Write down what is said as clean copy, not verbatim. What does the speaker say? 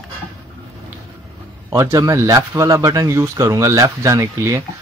और जब मैं लेफ्ट वाला बटन यूज करूंगा लेफ्ट जाने के लिए,